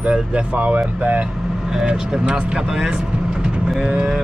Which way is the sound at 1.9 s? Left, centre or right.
Right.